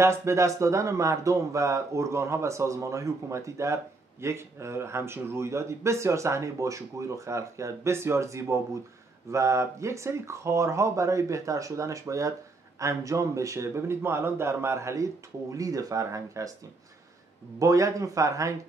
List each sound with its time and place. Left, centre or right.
0.0 s speech: right
17.6 s speech: right